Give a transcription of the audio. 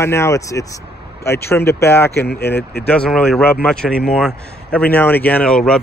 Now I trimmed it back and it doesn't really rub much anymore. Every now and again it'll rub.